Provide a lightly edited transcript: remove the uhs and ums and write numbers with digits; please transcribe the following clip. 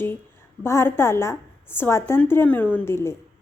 भारताला स्वातंत्र्य मिळवून दिले.